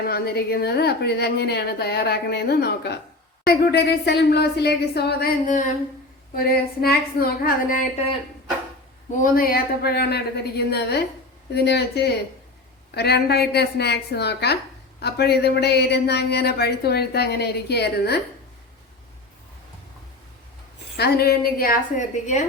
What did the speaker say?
വന്നിരിക്കുന്നത്. അപ്പോൾ ഇതെങ്ങനെയാണ് തയ്യാറാക്കണതെന്ന് നോക്കാം. കൂട്ടുകാരെ, സലം ബ്ലോസിലേക്ക് സ്വാഗതം. ഇന്ന് ഒരു സ്നാക്സ് നോക്കാം. അതിനായിട്ട് 3 ഏത്തപ്പഴമാണ് എടുത്തിരിക്കുന്നത്. ഇതിനെ വെച്ച് രണ്ടായിട്ട് സ്നാക്സ് നോക്കാം. അപ്പോൾ ഇതിവിടെ ഇരുന്ന് അങ്ങനെ പഴുത്ത് പഴുത്ത് അങ്ങനെ ഇരിക്കുകയായിരുന്നു. അതിനുവേണ്ടി ഗ്യാസ് കത്തിക്കുക.